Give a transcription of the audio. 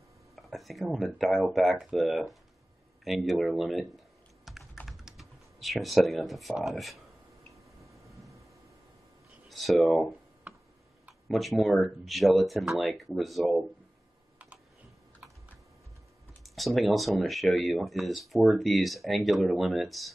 I think I want to dial back the angular limit. Let's try setting that to 5. So much more gelatin-like result. Something else I want to show you is for these angular limits.